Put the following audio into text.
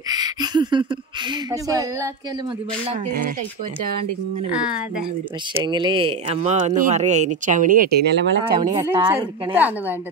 വെള്ളാക്കിയാലും മതി, വെള്ളാക്കിയാലും കൈക്കോറ്റാണ്ട് ഇങ്ങനെ വരും. പക്ഷേങ്കില് അമ്മ ഒന്ന് പറയാ, ഇനി ചവണി കെട്ടി നല്ല ചവണി കെട്ടാതിരിക്കണേ. വേണ്ടത്.